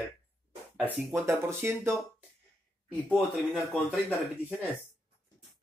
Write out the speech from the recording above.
Al 50% y puedo terminar con 30 repeticiones.